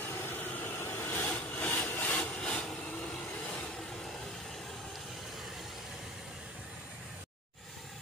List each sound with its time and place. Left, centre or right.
0.0 s vehicle: left
0.5 s vehicle: left
0.7 s a sound: left
1.4 s sawing: left
2.4 s vehicle: left